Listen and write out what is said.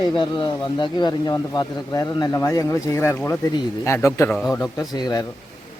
இவர் வந்தாக்கி இவர் இங்கே வந்து பார்த்துருக்கிறாரு. நல்ல மாதிரி எங்களுக்கு செய்கிறார் போல தெரியுது. டாக்டரோ? ஓ, டாக்டர் செய்கிறார்.